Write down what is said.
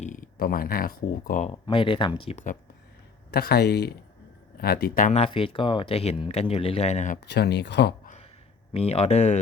ประมาณ 5 คู่ก็ไม่ได้ทำคลิปครับ ถ้าใคร ติดตามหน้าเฟซก็จะเห็นกันอยู่เรื่อยๆนะครับ ช่วงนี้ก็ มีออเดอร์